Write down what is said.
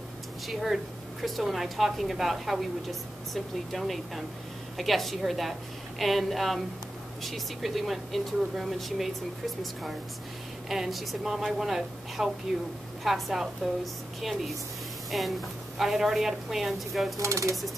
She heard Crystal and I talking about how we would just simply donate them. I guess she heard that. And she secretly went into her room and she made some Christmas cards. And she said, "Mom, I want to help you pass out those candies." And I had already had a plan to go to one of the assisted